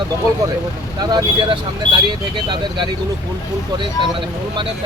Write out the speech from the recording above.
দখল করে, তারা নিজেরা সামনে দাঁড়িয়ে থেকে তাদের গাড়িগুলো ফুল ফুল করে, তার মানে ফুল মানে।